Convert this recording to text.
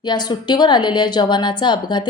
या सुट्टीवर आलेल्या जवानाचा अपघाती.